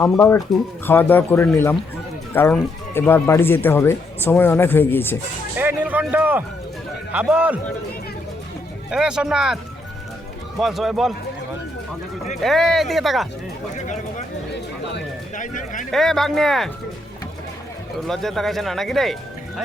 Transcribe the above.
আমরাও একটু খাওয়া দাওয়া করে নিলাম, কারণ এবার বাড়ি যেতে হবে, সময় অনেক হয়ে গিয়েছে। এ নীলকণ্ঠ, হ্যাঁ বল। এ সোমনাথ বল, সবাই বল। এ এদিকে তাকা। এ ভাগ্নে, লজ্জায় তাকাইছে না নাকি রে?